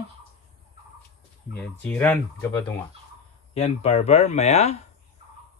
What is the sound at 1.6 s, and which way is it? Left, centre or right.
Speech, centre.